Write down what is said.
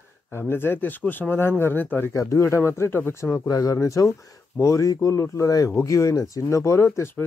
हामीले चाहिँ त्यसको समाधान गर्ने तरिका दुईवटा मात्रै टपिकसम्म कुरा गर्नेछौँ। मौरीको लोटलोराई हो कि होइन चिन्न पर्यो, त्यसपछि।